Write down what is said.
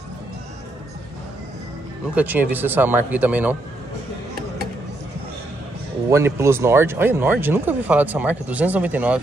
Nunca tinha visto essa marca aqui também, não. O OnePlus Nord. Olha, Nord, nunca ouvi falar dessa marca, 299.